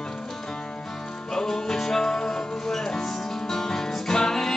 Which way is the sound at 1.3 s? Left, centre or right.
Centre.